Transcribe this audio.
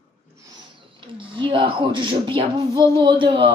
Я хочу, щоб я був володарем.